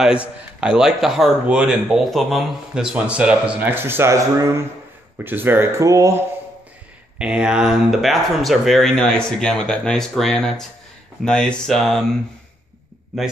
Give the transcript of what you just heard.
I like the hardwood in both of them. This one's set up as an exercise room, which is very cool. And the bathrooms are very nice, again, with that nice granite, nice